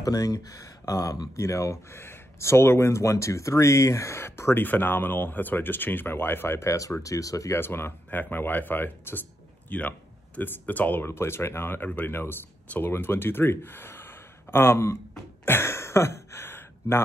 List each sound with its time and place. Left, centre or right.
0.0 s speech: left
1.3 s speech: left
7.5 s speech: left
15.4 s a sound: left